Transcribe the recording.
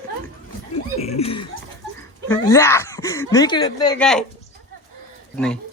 લ્યા, નીકળ્યું જ નહીં કાંઈ નહીં.